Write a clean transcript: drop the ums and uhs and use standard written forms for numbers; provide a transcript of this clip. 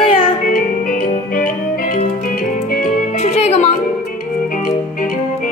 对呀，是这个吗？